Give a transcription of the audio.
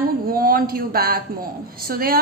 Would want you back more. So they are.